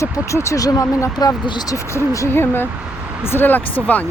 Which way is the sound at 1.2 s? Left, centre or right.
Left.